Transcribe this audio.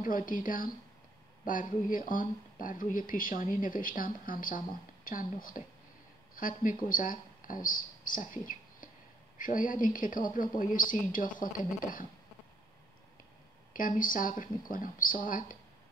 را دیدم، بر روی آن، بر روی پیشانی نوشتم همزمان، چند نقطه. ختم گذر از سفیر. شاید این کتاب را بایستی اینجا خاتمه دهم. کمی صبر می کنم. ساعت.